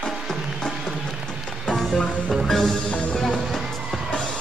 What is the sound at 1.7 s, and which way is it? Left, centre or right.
Music, centre.